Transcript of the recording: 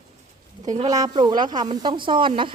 ถึงเวลาปลูกแล้วค่ะ มันต้องซ่อนนะคะ